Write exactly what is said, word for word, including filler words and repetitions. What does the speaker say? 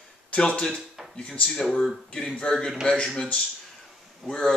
Tilted, you can see that we're getting very good measurements. We're